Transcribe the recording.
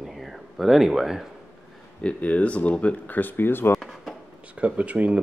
Here. But anyway, it is a little bit crispy as well. Just cut between the